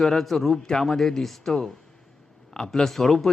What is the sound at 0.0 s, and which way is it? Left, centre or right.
A man's voice, centre.